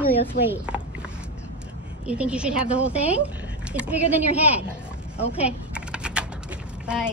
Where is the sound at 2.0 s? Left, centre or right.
Centre.